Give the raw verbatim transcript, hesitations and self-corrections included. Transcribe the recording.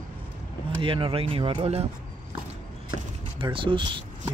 Mariano Reina Ibarrola versus.